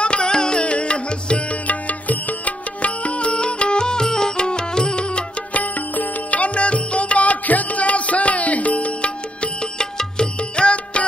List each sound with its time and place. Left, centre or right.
0.0 s music: left
5.5 s music: left